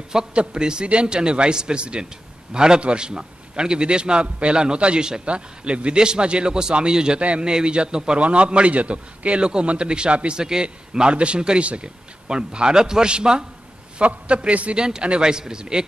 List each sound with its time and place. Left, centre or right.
0.3 s a man's voice: right
7.2 s a man's voice: right
14.8 s a man's voice: right